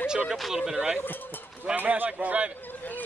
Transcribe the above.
Choke up a little bit, all right? Find where you like, drive it.